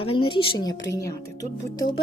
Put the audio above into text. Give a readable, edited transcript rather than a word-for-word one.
Правильне рішення прийняти. Тут будьте обережні.